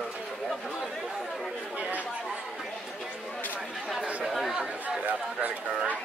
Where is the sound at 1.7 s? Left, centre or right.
Right.